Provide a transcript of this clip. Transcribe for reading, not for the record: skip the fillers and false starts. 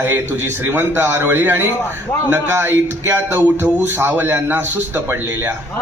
आहे तुझी श्रीमंत आरोळी आणि नका इतक्यात उठवू सावल्यांना सुस्त पडलेल्या.